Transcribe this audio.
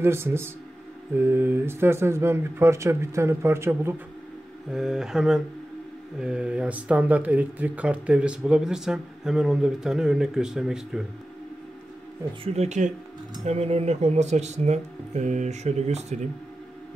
Bilirsiniz. İsterseniz ben bir tane parça bulup hemen yani standart elektrik kart devresi bulabilirsem hemen onda bir tane örnek göstermek istiyorum. Evet, şuradaki hemen örnek olması açısından şöyle göstereyim.